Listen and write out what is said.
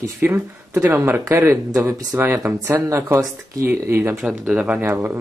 Jakichś firm. Tutaj mam markery do wypisywania tam cen na kostki i na przykład do dodawania.